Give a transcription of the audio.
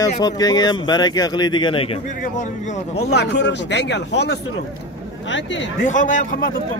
Ham sotganga ham baraka qiladigan ekan. Vallahi ko'rinish dangal, xolis turing. Ayting. Dehqonga ham qimmat bo'lib.